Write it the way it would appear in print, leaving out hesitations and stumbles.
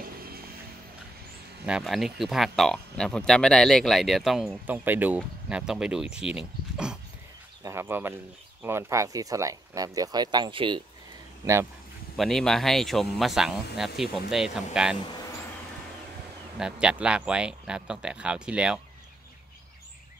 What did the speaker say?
นะครับอันนี้คือภาคต่อนะผมจำไม่ได้เลขอะไรเดี๋ยวต้องไปดูนะครับต้องไปดูอีกทีหนึ่ง นะครับว่ามันภาคที่เท่าไหร่นะครับเดี๋ยวค่อยตั้งชื่อ นะครับวันนี้มาให้ชมมะสังนะครับที่ผมได้ทำการ นะครับจัดรากไว้นะครับตั้งแต่คราวที่แล้ว